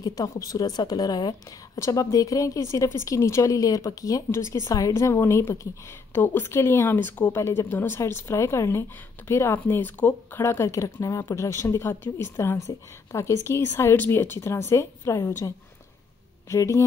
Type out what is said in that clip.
कितना खूबसूरत सा कलर आया है। अच्छा, अब आप देख रहे हैं कि सिर्फ इसकी नीचे वाली लेयर पकी है, जो इसकी साइड्स हैं वो नहीं पकी। तो उसके लिए हम इसको पहले जब दोनों साइड्स फ्राई कर लें तो फिर आपने इसको खड़ा करके रखना है। मैं आपको डायरेक्शन दिखाती हूँ इस तरह से, ताकि इसकी साइड्स भी अच्छी तरह से फ्राई हो जाएँ। रेडी हैं।